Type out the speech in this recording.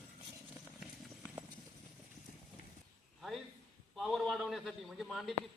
Thighs power वाढवण्यासाठी म्हणजे मांडीची.